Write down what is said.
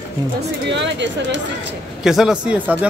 લસ્સી પીવાના, કેસર લસ્સી જ છે. કેસર લસ્સી એ સાદા.